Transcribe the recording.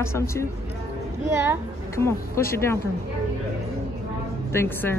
Some too? Yeah. Come on, push it down for me. Thanks, sir.